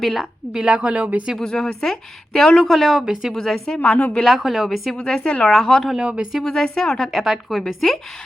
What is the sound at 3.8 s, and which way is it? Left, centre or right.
Speech, left.